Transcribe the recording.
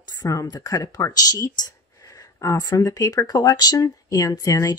From the cut apart sheet from the paper collection, and then I